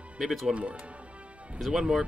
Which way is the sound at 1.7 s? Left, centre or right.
Right.